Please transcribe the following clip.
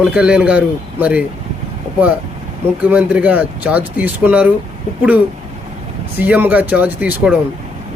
పవన్ కళ్యాణ్ గారు మరి ఉప ముఖ్యమంత్రిగా ఛార్జ్ తీసుకున్నారు. ఇప్పుడు సీఎంగా ఛార్జ్ తీసుకోవడం.